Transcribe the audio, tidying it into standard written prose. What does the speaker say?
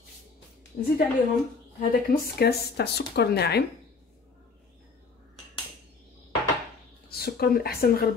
نزيد عليهم هذاك نص كاس تاع سكر ناعم. السكر من الأحسن.